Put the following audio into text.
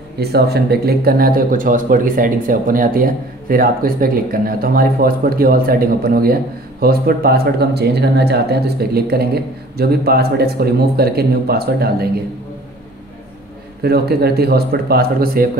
इस ऑप्शन पे क्लिक करना है तो कुछ हॉटस्पॉट की सेटिंग से ओपन हो जाती है। फिर आपको इस पर क्लिक करना है तो हमारी हॉटस्पॉट की all setting open हो गया है। हॉटस्पॉट पासवर्ड को हम चेंज करना चाहते हैं तो इस पर क्लिक करेंगे। जो भी पासवर्ड है इसको रिमूव करके न्यू पासवर्ड डाल देंगे। फिर ओके करते ही हॉटस्पॉट पासवर्ड को सेव।